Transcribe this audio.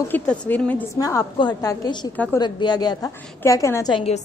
की तस्वीर में जिसमें आपको हटा के शिखा को रख दिया गया था, क्या कहना चाहेंगे उस?